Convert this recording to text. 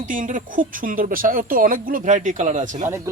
কিন্তু ইনডোরে খুব সুন্দর বেশ, তো অনেকগুলো ভ্যারাইটি কালার আছে না? অনেকগুলো।